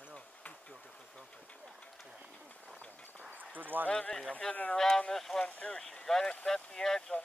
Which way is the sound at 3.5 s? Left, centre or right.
Right.